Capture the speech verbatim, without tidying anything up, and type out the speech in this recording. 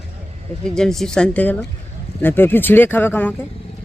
পেপির জন্য চিপস আনতে গেল না, পেপি ছিঁড়ে খাবে আমাকে।